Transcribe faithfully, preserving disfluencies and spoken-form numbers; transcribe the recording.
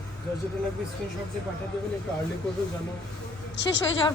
যার যেটা লাগবে স্ক্রিনশট দিয়ে পাঠিয়ে দেবেন, একটু আর্লি করবেন যেন শেষ হয়ে যাওয়ার।